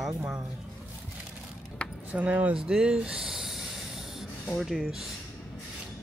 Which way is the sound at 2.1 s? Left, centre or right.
Right.